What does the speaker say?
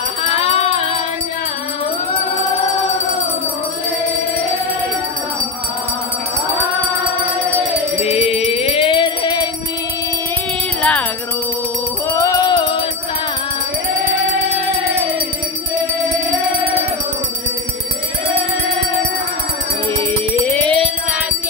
Virgen milagrosa. Y en la